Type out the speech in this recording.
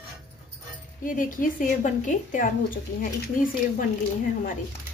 ये देखिए सेव बनके तैयार हो चुकी हैं, इतनी सेव बन गई हैं हमारी।